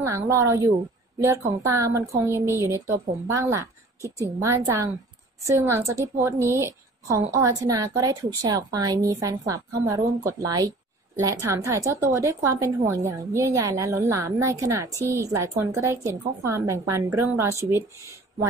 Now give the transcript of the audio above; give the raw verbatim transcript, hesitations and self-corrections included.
หลังรอเราอยู่ เลือดของตามันคงยังมีอยู่ในตัวผมบ้างล่ะ คิดถึงบ้านจัง ซึ่งหลังจากที่โพสต์นี้ของออยธนาก็ได้ถูกแชร์ออกไปมีแฟนคลับเข้ามาร่วมกดไลค์และถามไถ่เจ้าตัวด้วยความเป็นห่วงอย่างเยื่อใยและล้นหลามในขณะที่อีกหลายคนก็ได้เขียนข้อความแบ่งปันเรื่องราวชีวิต